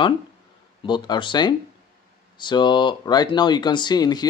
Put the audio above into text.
Both are same. So right now you can see in here.